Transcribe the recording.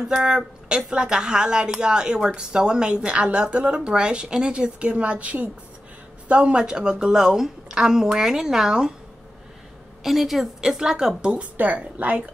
It's like a highlighter, y'all. It works so amazing. I love the little brush, and it just gives my cheeks so much of a glow. I'm wearing it now, and it's like a booster. Like,